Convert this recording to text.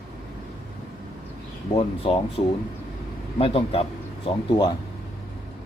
บน20ไม่ต้องกลับ2ตัว